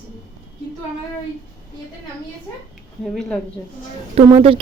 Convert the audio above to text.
কিন্তু আমাদের ওই ইয়েতে নামিয়েছে। হেভি লাগছে। তোমাদের।